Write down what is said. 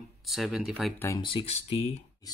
75 times 60 is